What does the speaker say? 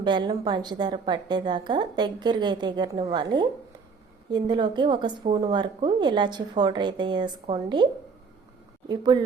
బెల్లం పంచదార పట్టేదాకా దగ్గరగా అయితే ఎగరనివ్వాలి. ఇందులోకి ఒక స్పూన్ వరకు ఇలాచీ పౌడర్ అయితే వేసుకోండి. ఇప్పుడు.